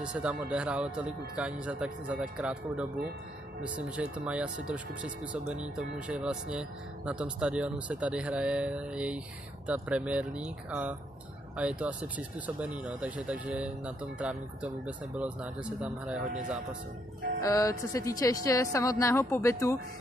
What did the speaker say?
Že se tam odehrálo tolik utkání za tak krátkou dobu. Myslím, že to mají asi trošku přizpůsobený tomu, že vlastně na tom stadionu se tady hraje jejich ta Premier League a je to asi přizpůsobený, no, takže na tom trávníku to vůbec nebylo znát, že se tam hraje hodně zápasů. Co se týče ještě samotného pobytu,